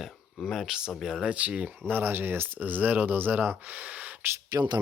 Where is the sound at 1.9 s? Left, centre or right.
Right.